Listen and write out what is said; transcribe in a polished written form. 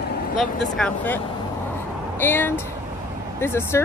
Love this outfit. And there's a